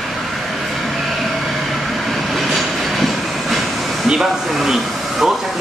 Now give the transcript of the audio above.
2番線に到着。